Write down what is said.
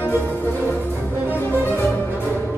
(no speech)